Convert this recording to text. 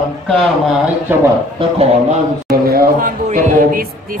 ก้าไม้จังหวัดนครราชสีมาแล้ว Thonburi กระผม This.